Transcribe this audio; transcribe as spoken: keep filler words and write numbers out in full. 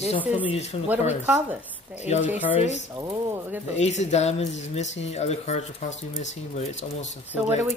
This is, what do we call this? The A J series? Oh, look at those. The Ace of Diamonds is missing. Other cards are possibly missing, but it's almost a full deck. So what do we